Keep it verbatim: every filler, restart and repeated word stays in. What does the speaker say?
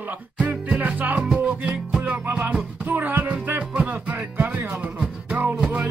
Kynttilä sammuu, kinkku jo palanut, turhanen Teppo taas pleikkari halunnut. Jouluyö.